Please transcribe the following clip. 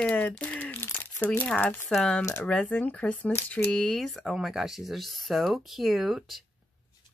So we have some resin Christmas trees. Oh my gosh, these are so cute.